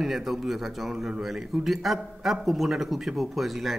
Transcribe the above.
အနေနဲ့အသုံးပြုရဆိုတော့ကျွန်တော်လွယ်လွယ်လေးအခုဒီ app component တစ်ခုဖြစ်ဖို့ဖွဲ့စည်းလိုက်။